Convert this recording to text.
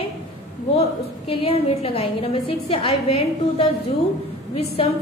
वो उसके लिए हम इट लगाएंगे। नंबर 6 है I went to the zoo with some।